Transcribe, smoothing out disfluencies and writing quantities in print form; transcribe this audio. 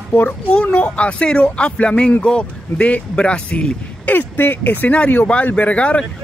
Por 1-0 a Flamengo de Brasil. Este escenario va a albergar